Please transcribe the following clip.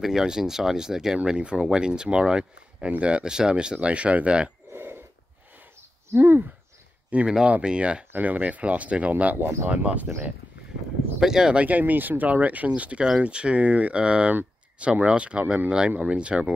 Videos inside as they're getting ready for a wedding tomorrow, and the service that they show there. Even I'll be a little bit flustered on that one, I must admit. But yeah, they gave me some directions to go to somewhere else. I can't remember the name. I'm really terrible.